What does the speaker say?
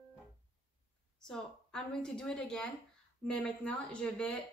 So I'm going to do it again, mais maintenant je vais